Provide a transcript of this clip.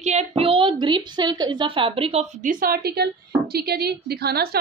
है, pure grip silk is the fabric of this article. ठीक है जी, दिखाना।